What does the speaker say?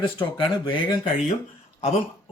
സ്റ്റോക്കാണ്, വേഗം കഴിയും. അപ്പം